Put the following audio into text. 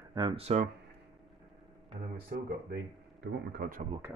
And then we've still got the whatchamacallit to have a look at.